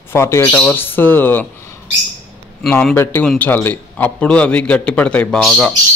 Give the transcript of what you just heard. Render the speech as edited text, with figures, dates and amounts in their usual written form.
48 hours నానబెట్టి ఉంచాలి. అప్పుడు అవి గట్టి పడతాయి బాగా.